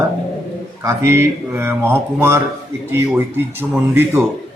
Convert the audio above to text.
কাঁথি মহকুমার একটি ঐতিহ্যমণ্ডিত।